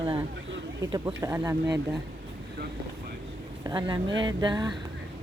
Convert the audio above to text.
Dito po sa Alameda. Sa Alameda.